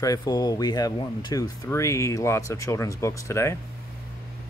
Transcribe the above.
Trayful, we have 1, 2, 3 lots of children's books today.